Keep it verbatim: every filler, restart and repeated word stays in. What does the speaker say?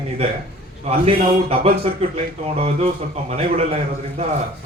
ಇದೆ. ಸೊ ಅಲ್ಲಿ ನಾವು double circuit line ತಗೊಂಡೋಗೋದು ಸ್ವಲ್ಪ ಮನೆಗಳೆಲ್ಲ ಇರೋದ್ರಿಂದ.